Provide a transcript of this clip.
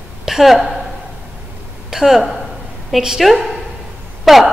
ಠ, ಥ, next ಪ.